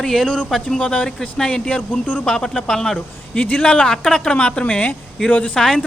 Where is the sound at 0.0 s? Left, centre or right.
Centre; by 2.2 s left.